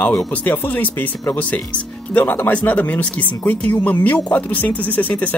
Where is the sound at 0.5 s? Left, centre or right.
Left.